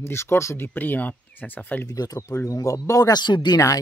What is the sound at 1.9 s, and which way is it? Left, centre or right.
Speech, left.